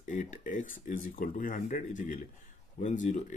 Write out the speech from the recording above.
8x is equal to, हे 100 इथे गेले, 108.